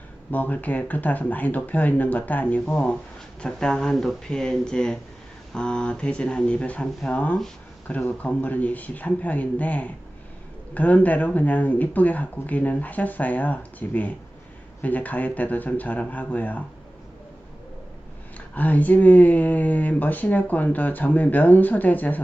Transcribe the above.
뭐 그렇게 그렇다 해서 많이 높여 있는 것도 아니고 적당한 높이에 이제 대지는 한 203평, 그리고 건물은 23평인데 그런 대로 그냥 이쁘게 가꾸기는 하셨어요, 집이. 이제 가격대도 좀 저렴하고요. 아, 이 집이 뭐 시내권도 정말 면 소재지에서.